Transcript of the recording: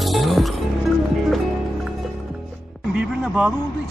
Doğru. Birbirine bağlı olduğu için.